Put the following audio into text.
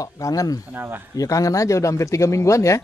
Kangen. Kenapa? Ya kangen aja, udah hampir 3 mingguan ya.